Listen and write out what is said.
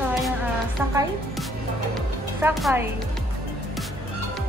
Yung Sakay? Sakay.